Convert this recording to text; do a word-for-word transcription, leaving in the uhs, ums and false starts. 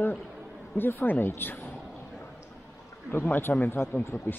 E fain aici. Tocmai ce am intrat într-o piscină.